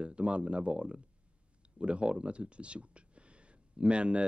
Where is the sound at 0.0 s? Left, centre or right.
Right.